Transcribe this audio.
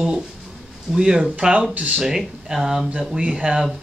We are proud to say that we have